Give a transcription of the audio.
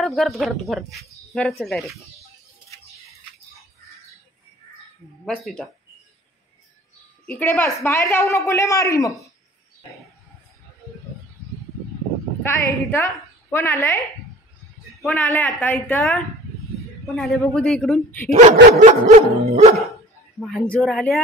घरात घरात घरात घरात घरात चल डायरेक्ट. बस तिथं, इकडे बस, बाहेर जाऊ नको, लय मारील मग. काय आहे तिथं? कोण आलंय? कोण आलंय आता इथं? कोण आलंय बघू दे इकडून. मांजर आल्या.